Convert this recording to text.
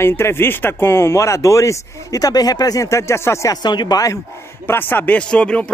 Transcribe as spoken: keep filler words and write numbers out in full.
Entrevista com moradores e também representantes de associação de bairro para saber sobre um